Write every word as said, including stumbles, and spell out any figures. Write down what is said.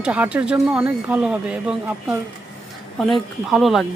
এটা হার্টের জন্য অনেক ভালো হবে এবং আপনার অনেক ভালো লাগবে।